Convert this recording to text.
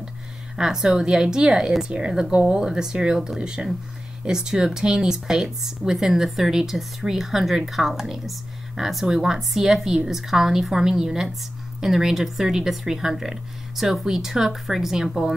So the idea is here, the goal of the serial dilution is to obtain these plates within the 30 to 300 colonies. So we want CFUs, colony forming units, in the range of 30 to 300. So if we took, for example,